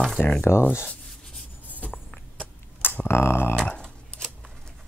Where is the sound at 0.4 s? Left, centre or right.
Left.